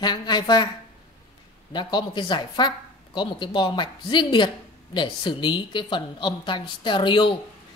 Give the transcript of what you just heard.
Hãng Aiwa đã có một cái giải pháp, có một cái bo mạch riêng biệt để xử lý cái phần âm thanh stereo.